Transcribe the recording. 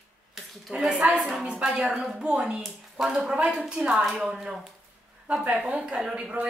E lo sai, se non mi sbaglio erano buoni quando provai tutti i Lion. Vabbè, comunque lo riproverò.